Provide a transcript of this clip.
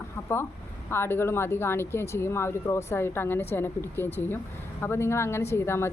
അപ്പോൾ ആടുകൾ മതി കാണിക്കുകയും ചെയ്യും. ആ ഒരു ക്രോസായിട്ട് അങ്ങനെ ചെന പിടിക്കുകയും ചെയ്യും. അപ്പോൾ നിങ്ങൾ അങ്ങനെ ചെയ്താൽ മതി.